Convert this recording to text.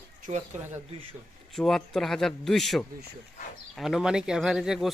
74,200। 74,200। 200। আনুমানিক অ্যাভারেজে।